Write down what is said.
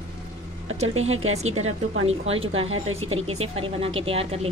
अब चलते हैं गैस की तरफ। तो पानी खौल चुका है, तो इसी तरीके से फरे बना के तैयार कर लेंगे।